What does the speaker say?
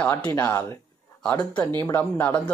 ஆட்டினார். அடுத்த நிமிடம் நடந்த.